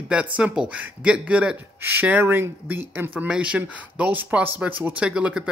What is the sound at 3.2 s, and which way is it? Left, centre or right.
Speech, centre.